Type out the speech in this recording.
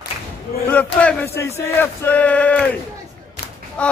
For the famous ECFC!